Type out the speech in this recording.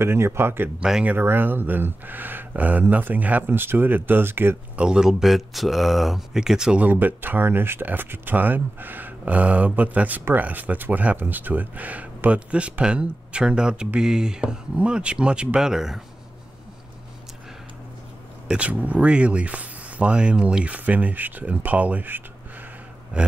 It in your pocket, bang it around, and nothing happens to it. It does get a little bit, it gets a little bit tarnished after time, but that's brass. That's what happens to it. But this pen turned out to be much, much better. It's really finely finished and polished.